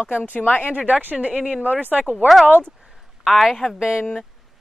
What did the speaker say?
Welcome to my introduction to Indian Motorcycle World. I have been